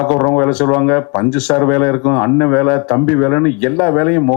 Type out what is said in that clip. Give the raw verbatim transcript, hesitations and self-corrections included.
வர்றவங்க வேலை சொல்லுவாங்க, பஞ்சு சார் வேலை இருக்கும், அண்ணன் வேலை, தம்பி வேலைன்னு எல்லா வேலையும்.